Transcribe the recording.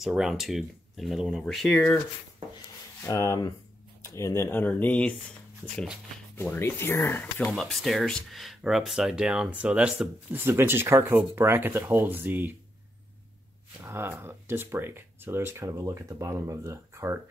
It's a round tube. And another one over here. And then underneath, it's gonna go underneath here, film upstairs or upside down. So that's this is the vintage Kartco bracket that holds the disc brake. So there's kind of a look at the bottom of the cart.